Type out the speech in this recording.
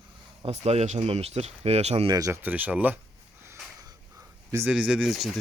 Asla yaşanmamıştır ve yaşanmayacaktır inşallah. Bizleri izlediğiniz için